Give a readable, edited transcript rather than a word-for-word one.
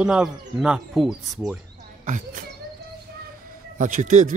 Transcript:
Dunav na put svoj. Eto. Znači, te dvije.